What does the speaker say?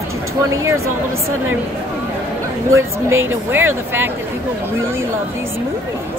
After 20 years, all of a sudden I was made aware of the fact that people really love these movies.